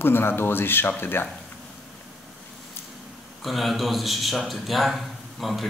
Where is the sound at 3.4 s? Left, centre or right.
Centre.